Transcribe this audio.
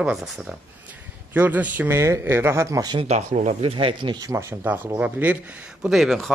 Darvazasıdır. Gördüyünüz kimi rahat maşın daxil ola bilir, həyətinə iki maşın daxil ola bilir. Bu da evin.